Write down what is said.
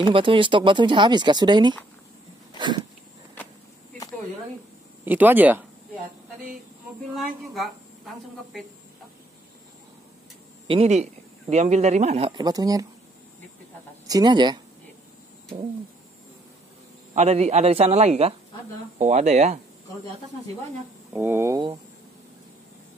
Ini batunya, stok batunya habis kah sudah ini? Itu aja lagi. Itu aja? Ya, tadi mobil naik juga langsung ke pit. Ini diambil dari mana batunya? Di pit atas. Sini aja ya? Iya. Oh. Ada di sana lagi kah? Ada. Oh, ada ya. Kalau di atas masih banyak. Oh.